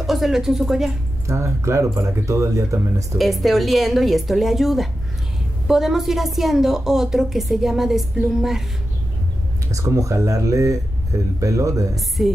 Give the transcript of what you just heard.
O se lo echa en su collar. Ah, claro, para que todo el día también esté oliendo y esto le ayuda. Podemos ir haciendo otro que se llama desplumar. Es como jalarle el pelo de... Sí.